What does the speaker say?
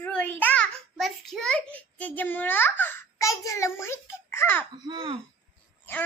रोलडा बस घेऊन, त्याच्यामुळं काय झालं माहिती का? हा.